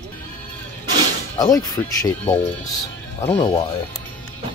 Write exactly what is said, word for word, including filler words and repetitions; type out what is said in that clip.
I like fruit-shaped bowls. I don't know why.